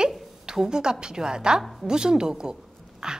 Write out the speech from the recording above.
도구가 필요하다. 무슨 도구?